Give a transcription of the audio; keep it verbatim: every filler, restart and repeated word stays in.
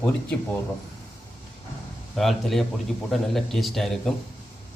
பொரித்து போடுறோம். இறால் தலையை பொரித்து போட்டால் நல்ல டேஸ்ட்டாக இருக்கும்.